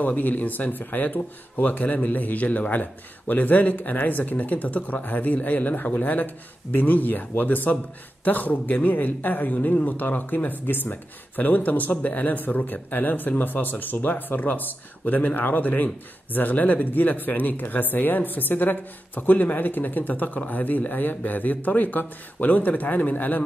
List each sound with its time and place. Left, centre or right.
0.0 s speech: left